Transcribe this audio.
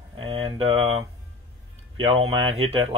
And if y'all don't mind, hit that